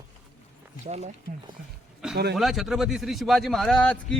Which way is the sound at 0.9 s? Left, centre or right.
Right.